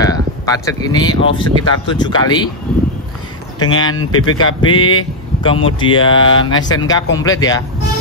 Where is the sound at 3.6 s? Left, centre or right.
Centre.